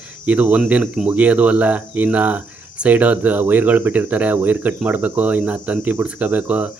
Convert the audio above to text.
ಇದು ಒಂದಿನಕ್ಕೆ ಮುಗಿಯೋದು ಅಲ್ಲ. ಇನ್ನು ಸೈಡದು ವೈರ್ಗಳು ಬಿಟ್ಟಿರ್ತಾರೆ, ವೈರ್ ಕಟ್ ಮಾಡಬೇಕು, ಇನ್ನು ತಂತಿ ಬಿಡಿಸ್ಕೋಬೇಕು.